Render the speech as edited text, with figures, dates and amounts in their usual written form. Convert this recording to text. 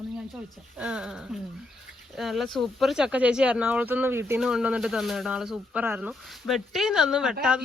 ഞാൻ ചോദിച്ചത്. നല്ല സൂപ്പർ ചക്ക ചേച്ചി എറണാകുളത്തുനിന്ന് വീട്ടിൽ നിന്ന് കൊണ്ടുവന്നിട്ട് തന്നു കേട്ടോ. നല്ല സൂപ്പറായിരുന്നു. വെട്ടി തന്നു, വെട്ടാതെ.